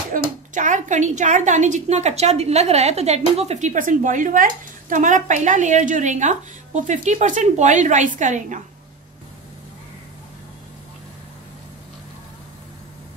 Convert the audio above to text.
चार दाने जितना कच्चा लग रहा है तो that means वो 50% बॉइल्ड हुआ है। तो हमारा पहला लेयर जो रहेगा वो 50% बॉइल्ड राइस का रहेगा।